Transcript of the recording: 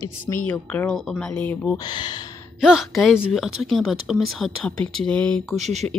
It's me, your girl, Malebo. Yo, guys, we are talking about almost hot topic today. Kushushu.